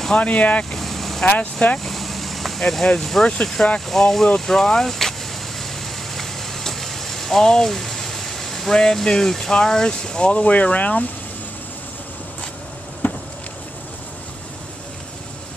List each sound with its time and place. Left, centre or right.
0.1 s speech: left
0.7 s vehicle: centre
1.2 s speech: left
1.9 s vehicle: centre
3.0 s speech: centre
3.6 s speech: centre
6.1 s speech: centre; by 11.1 s left
13.0 s a sound: left